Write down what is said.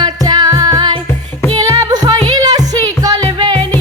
চাই। কি লাভ হইল শিকল বেড়ি।